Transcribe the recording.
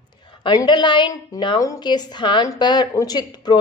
Underline noun के स्थान पर उचित।